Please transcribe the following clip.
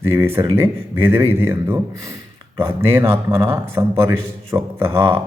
ಜೀವೇಶ್ವರಲ್ಲಿ ಭೇದವೇ ಇದೆ ಎಂದು ಪ್ರಾಜ್ಞೇನಾತ್ಮನ ಸಂಪರಿಷ್ವಕ್ತಃ.